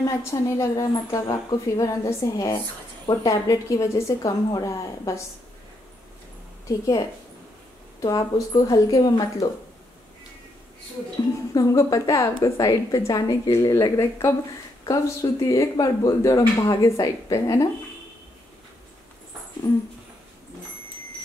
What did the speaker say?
में अच्छा नहीं लग रहा है, मतलब आपको फीवर अंदर से है, वो टैबलेट की वजह से कम हो रहा है बस, ठीक है। तो आप उसको हल्के में मत लो। हमको पता है आपको साइड पे जाने के लिए लग रहा है, कब कब श्रुति एक बार बोल दे और हम भागे साइड पे, है ना।